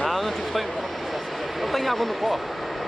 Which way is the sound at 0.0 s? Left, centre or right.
Centre.